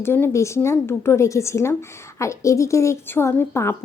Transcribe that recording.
জন্য বেশি না, দুটো রেখেছিলাম। আর এদিকে দেখছো আমি পাঁপড়।